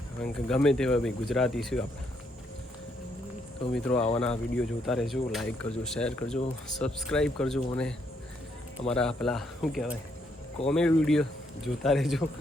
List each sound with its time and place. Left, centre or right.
0.3 s speech: centre
3.7 s speech: centre